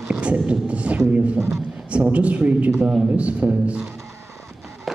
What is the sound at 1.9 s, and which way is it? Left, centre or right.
Speech, right.